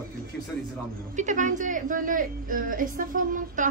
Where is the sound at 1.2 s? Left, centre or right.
Right.